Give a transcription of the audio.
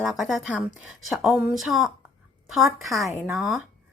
เราก็จะทำชะอม ทอดไข่เนาะ